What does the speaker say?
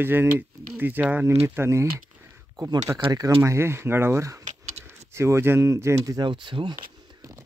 जयंतीच्या निमित्ताने खूप मोठा कार्यक्रम आहे गडावर, शिवजयंतीचा उत्सव.